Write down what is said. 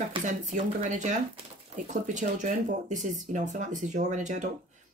Represents younger energy. It could be children, but this is, you know, I feel like this is your energy. I don't.